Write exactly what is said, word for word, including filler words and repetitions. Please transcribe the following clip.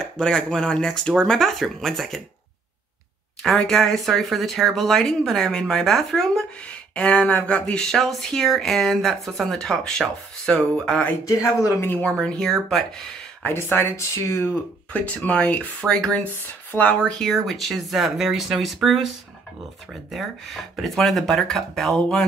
What I got going on next door in my bathroom. One second. All right, guys, sorry for the terrible lighting, but I'm in my bathroom and I've got these shelves here, and that's what's on the top shelf. So uh, I did have a little mini warmer in here, but I decided to put my fragrance flower here, which is uh, Very Snowy Spruce. A little thread there, but it's one of the Buttercup Bell ones.